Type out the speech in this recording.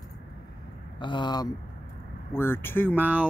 We're 2 miles.